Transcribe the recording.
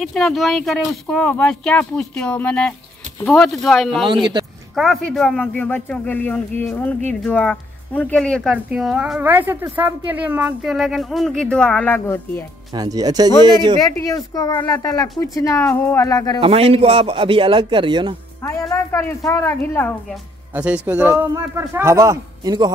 इतना दुआएं करे उसको, बस क्या पूछते हो। मैंने बहुत दुआएं मांगी, काफ़ी दुआ मांगती हूँ बच्चों के लिए, उनकी दुआ उनके लिए करती हूँ। वैसे तो सब के लिए मांगती हूँ, लेकिन उनकी दुआ अलग होती है। हाँ जी। अच्छा, ये वो मेरी जो बेटी है, उसको अल्लाह ताला कुछ ना हो, अल्लाह करे। अम्मा इनको आप अभी अलग कर रही हो ना? हाँ, अलग कर रही हूँ, सारा गीला हो गया। अच्छा, इसको जरा तो मैं परेशान हवा इनको।